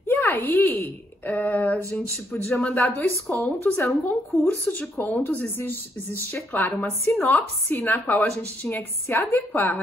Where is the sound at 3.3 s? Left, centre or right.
Left.